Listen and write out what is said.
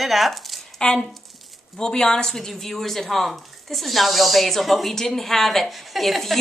It up. And we'll be honest with you viewers at home, this is not real basil, but we didn't have it. If